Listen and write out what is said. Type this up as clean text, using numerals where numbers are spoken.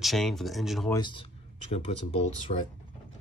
Chain for the engine hoist. I'm just gonna put some bolts right.